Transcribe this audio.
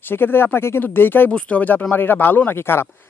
সেক্ষেত্রে আপনাকে কিন্তু দেখাই বুঝতে হবে যে আপনার মাটিটা ভালো নাকি খারাপ।